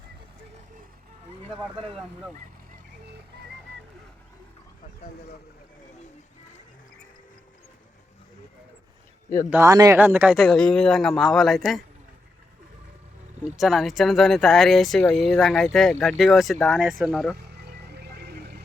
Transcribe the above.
దాని వేయడానికైతే ఈ విధంగా మా వాళ్ళు అయితే నిచ్చెనతోని తయారు చేసి ఈ విధంగా అయితే గడ్డి కోసి దానేస్తున్నారు.